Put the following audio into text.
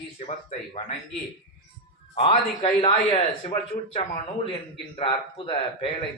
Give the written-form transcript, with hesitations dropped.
சிவத்தை வணங்கி ஆதி கைலாய சிவசூட்சம நூல் என்கின்ற அற்புத பேழை.